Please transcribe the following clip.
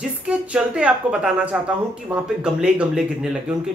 जिसके चलते आपको बताना चाहता हूं कि वहां पे गमले ही गमले गिरने लगे, उनके।